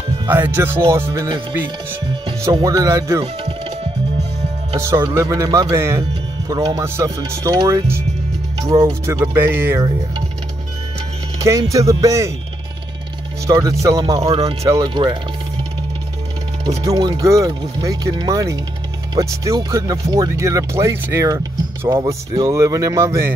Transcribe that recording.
I had just lost Venice Beach. So what did I do? I started living in my van, put all my stuff in storage, drove to the Bay Area. Came to the Bay, started selling my art on Telegraph. Was doing good, was making money, but still couldn't afford to get a place here, so I was still living in my van.